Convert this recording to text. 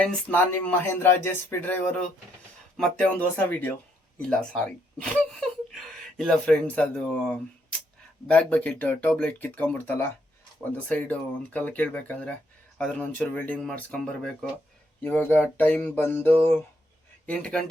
Friends, ನಾನು ನಿಮ್ಮ Mahendra JCB driver. ಮತ್ತೆ ಒಂದು ಹೊಸ ವಿಡಿಯೋ. ಇಲ್ಲ, ಸಾರಿ, ಇಲ್ಲ ಫ್ರೆಂಡ್ಸ್, ಅದು ಬ್ಯಾಕ್ ಬಕೆಟ್ ಟ್ಯೂಬ್ಲೈಟ್ ಕಿತ್ಕೊಂಡ್ಬಿಡ್ತಲ್ಲ ಒಂದು ಸೈಡು, ಒಂದು ಕಲ್ಲು ಕೀಳ್ಬೇಕಾದ್ರೆ. ಅದ್ರನ್ನ ಒಂಚೂರು ವೆಲ್ಡಿಂಗ್ ಮಾಡಿಸ್ಕೊಂಬರ್ಬೇಕು. ಇವಾಗ ಟೈಮ್ ಬಂದು 8 ಗಂಟೆ.